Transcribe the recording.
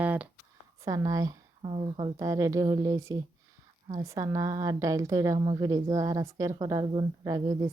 আর চানায় হলতা ready হইলেছি। আর চানা আর ডাইল তৈরি রাখবো ফ্রিজও, আর আজকের করার গুণ রাগিয়ে দিছি।